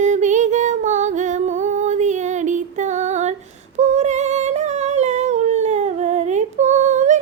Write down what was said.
வேகமாக மோதி அடித்தால் புறநாள உள்ளவரை பூவில்.